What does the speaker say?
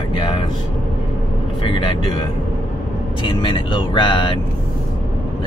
Guys, I figured I'd do a 10-minute little ride.